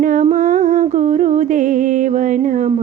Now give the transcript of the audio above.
નમઃ, ગુરુદેવ નમઃ.